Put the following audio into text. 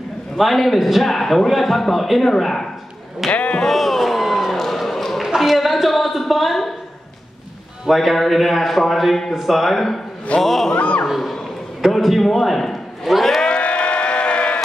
My name is Jack, and we're going to talk about Interact. Yeah. The inventor wants some fun? Like our Interact project, the sun. Oh. Go Team 1. Yeah.